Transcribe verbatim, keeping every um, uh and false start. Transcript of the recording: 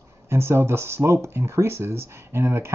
And so the slope increases, and it